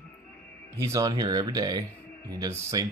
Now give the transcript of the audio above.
He's on here every day, and he does the same